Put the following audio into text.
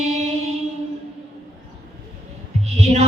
พี่น้